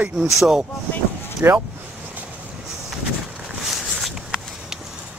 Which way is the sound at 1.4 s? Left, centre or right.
Right.